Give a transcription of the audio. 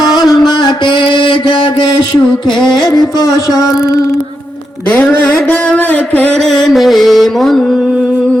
মাঠে জাগে সুখের ফসল, ঢেউয়ে ঢেউয়ে কেড়ে নে মন।